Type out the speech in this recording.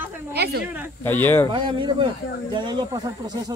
Eso. Ayer. Vaya, mire, pues, ya de ahí pasa el proceso.